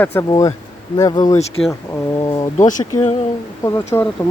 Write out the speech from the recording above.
Це були невеличкі дощики позавчора, тому.